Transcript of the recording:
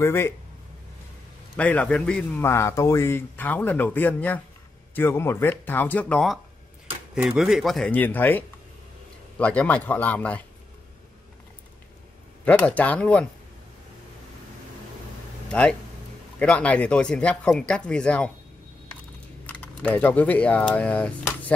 Quý vị, đây là viên pin mà tôi tháo lần đầu tiên nhé, chưa có một vết tháo trước đó. Thì quý vị có thể nhìn thấy là cái mạch họ làm này rất là chán luôn. Đấy, cái đoạn này thì tôi xin phép không cắt video để cho quý vị xem.